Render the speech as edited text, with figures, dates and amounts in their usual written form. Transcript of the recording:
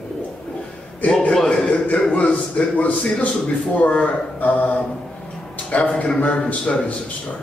What was it? It was, see, this was before African American studies had started.